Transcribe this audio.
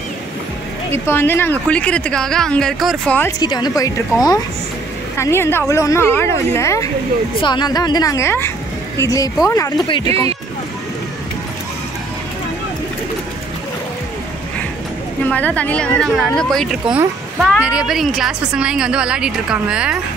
இப்போ வந்து நாங்கள் குளிக்கிறதுக்காக அங்கே இருக்க ஒரு ஃபால்ஸ் கிட்ட வந்து போயிட்டுருக்கோம். தண்ணி வந்து அவ்வளோ ஒன்றும் ஆழம் இல்லை. ஸோ அதனால தான் வந்து நாங்கள் இதில் இப்போது நடந்து போயிட்டுருக்கோம். இந்த மாதிரி தான் தண்ணியில் வந்து நாங்கள் நடந்து போயிட்டுருக்கோம். நிறைய பேர் எங்கள் கிளாஸ் பசங்களாம் இங்கே வந்து விளையாடிட்டு இருக்காங்க.